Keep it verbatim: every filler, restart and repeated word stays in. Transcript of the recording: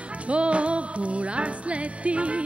Թող որ այս լետի։